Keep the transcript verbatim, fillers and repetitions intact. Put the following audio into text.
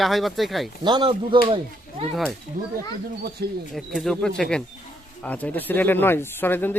হয় বাচ্চাই খায়? না না, দুধ হয় ভাই। দুধ হয়। দুধ এক কেজির উপর। এক কেজির উপরে সেকেন্ড। আচ্ছা, এটা সিরিয়ালের নয়, সরাই দেন।